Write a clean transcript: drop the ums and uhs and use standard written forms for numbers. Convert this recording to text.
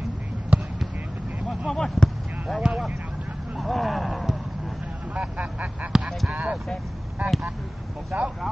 Come on, come on. Qua. 1-6.